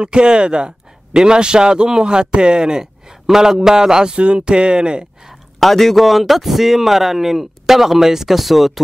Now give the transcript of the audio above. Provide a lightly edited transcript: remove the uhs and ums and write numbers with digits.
Keeda dhimashaad u muhateene, malag baad casuunteene, adigoon dad sii maranin dabaq mayska soo.